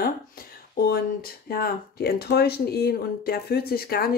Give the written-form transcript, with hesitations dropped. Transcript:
Und ja, die enttäuschen ihn und der fühlt sich gar nicht.